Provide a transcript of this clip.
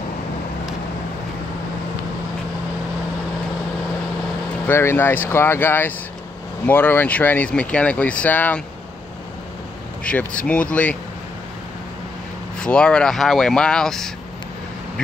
Very nice car, guys. Motor and tranny is mechanically sound. Shifts smoothly. Florida highway miles.